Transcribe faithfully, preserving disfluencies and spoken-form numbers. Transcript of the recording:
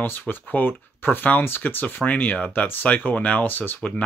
With, quote, profound schizophrenia that psychoanalysis would not.